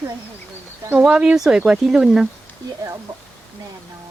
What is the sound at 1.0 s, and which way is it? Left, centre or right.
Speech, centre.